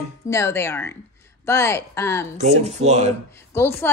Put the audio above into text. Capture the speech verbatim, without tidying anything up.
No, they aren't. But um, Gold Flood. Cool, Gold Flood.